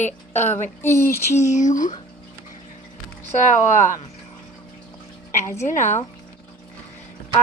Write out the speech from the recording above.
Of an issue. So, as you know,